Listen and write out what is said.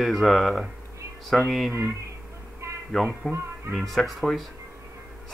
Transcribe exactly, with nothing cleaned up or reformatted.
Is uh, 성인 용품, means sex toys.